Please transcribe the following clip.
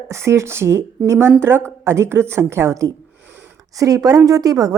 सीट्सची निमंत्रक अधिकृत संख्या होती. श्री परमज्योती भगवान.